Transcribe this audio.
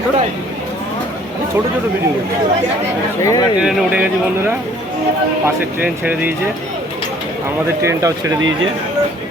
ছোট ছোট ভিডিও করছি। আমরা ট্রেনে উঠে গেছি বন্ধুরা, পাশে ট্রেন ছেড়ে দিয়েছে, আমাদের ট্রেনটাও ছেড়ে দিয়েছে।